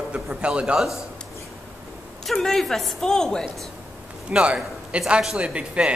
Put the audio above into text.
The propeller does? To move us forward. No, it's actually a big fan.